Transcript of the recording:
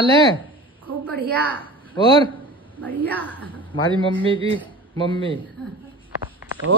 है? खूब बढ़िया। और बढ़िया। हमारी मम्मी की मम्मी।